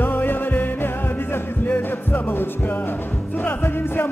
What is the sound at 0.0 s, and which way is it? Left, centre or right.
Music, left.